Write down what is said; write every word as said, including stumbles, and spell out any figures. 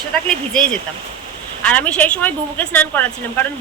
থাকলে ভিজেই যেতাম। আর আমি সেই সময় বুবুকে স্নান করাচ্ছিলাম, কারণ।